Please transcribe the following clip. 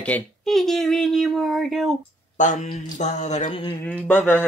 Again. Is there any more though? Bum ba ba dum ba ba.